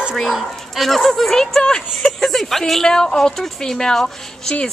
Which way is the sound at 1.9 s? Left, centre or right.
Centre.